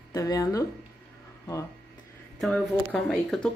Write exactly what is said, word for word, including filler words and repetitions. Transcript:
Tá vendo? Ó. Então, eu vou, calma aí que eu tô